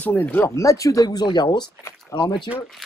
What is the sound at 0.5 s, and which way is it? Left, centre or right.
Speech, left.